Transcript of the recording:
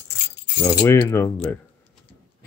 Los Windows.